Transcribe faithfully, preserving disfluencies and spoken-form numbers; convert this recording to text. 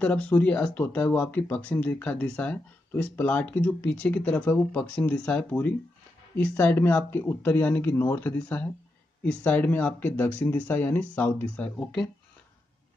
तरफ सूर्य अस्त होता है वो आपकी पश्चिम दिशा है। तो इस प्लाट की जो पीछे की तरफ है वो पश्चिम दिशा है पूरी। इस साइड में आपके उत्तर यानी कि नॉर्थ दिशा है, इस साइड में आपके दक्षिण दिशा यानी साउथ दिशा है। ओके।